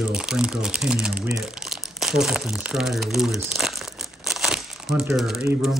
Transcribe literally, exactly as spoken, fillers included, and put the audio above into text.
Franco, Pena, Witt, Torkelson, Strider, Lewis, Hunter, Abram.